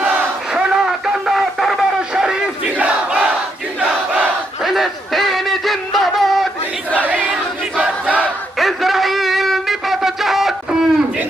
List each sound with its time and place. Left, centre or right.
0.5 s a sound: centre
3.8 s battle cry: right
4.6 s music: centre
7.8 s battle cry: centre
8.5 s wind instrument: centre